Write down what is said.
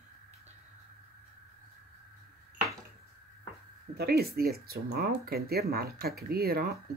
ضريس ديال الثومه، وكندير معلقه كبيرة.